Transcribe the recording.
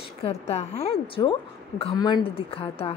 करता है, जो घमंड दिखाता।